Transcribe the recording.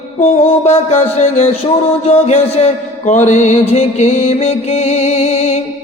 পূব আকাশে সূর্য ঘেসে করে ঝিকিমিকি।